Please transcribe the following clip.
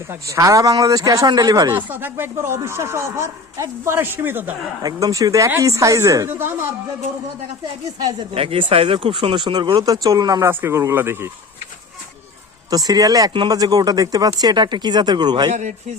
Sara Bangladesh cash on delivery. বাচ্চা থাকবে একবার অবিশ্বাস্য অফার, একবারে সীমিত দাম। একদম সীমিত, একই সাইজের। সীমিত দাম। আর যে গরুগুলো দেখাচ্ছে একই সাইজের গরু। একই সাইজের খুব সুন্দর সুন্দর গরু। তো চলুন আমরা আজকে গরুগুলো দেখি। তো সিরিয়ালে 1 নম্বর যে গরুটা দেখতে পাচ্ছি, এটা একটা কি জাতের গরু ভাই? রেড।